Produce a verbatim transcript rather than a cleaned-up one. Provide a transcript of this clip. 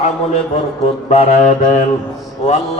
আমলে বরকত বাড়ায় দেন। ও আল্লাহ।